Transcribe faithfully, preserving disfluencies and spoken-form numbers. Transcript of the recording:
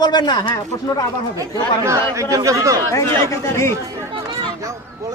বলবেন না। হ্যাঁ, প্রশ্নটা আবার হবে, কেউ পারবে না। একজন গেছে তো। কি?